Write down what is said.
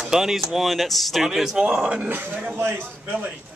Bunnies won. That's stupid. Bunnies won. Second place, Billy.